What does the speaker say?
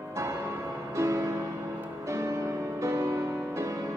(no speech)